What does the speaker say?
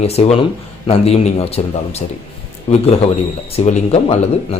சிவனும் நந்தியும் நீங்கள் வச்சுருந்தாலும் சரி, விக்கிரக வடிவில் சிவலிங்கம் அல்லது.